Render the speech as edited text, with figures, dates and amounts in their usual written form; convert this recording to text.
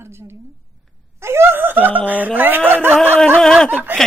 Argentina.